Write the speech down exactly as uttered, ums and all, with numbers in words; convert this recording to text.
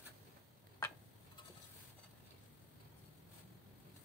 (no speech)